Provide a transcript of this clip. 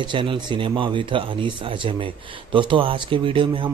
Channel cinema with Anees Ajay में। दोस्तों आज के वीडियो में हम